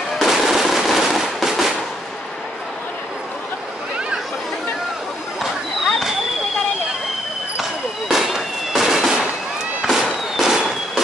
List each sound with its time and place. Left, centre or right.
0.2 s fireworks: centre
8.1 s fireworks: centre